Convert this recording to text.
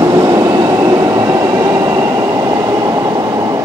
(no speech)